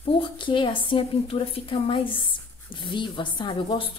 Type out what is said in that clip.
Porque assim a pintura fica mais viva, sabe? Eu gosto.